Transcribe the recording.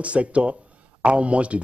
Sector, how much did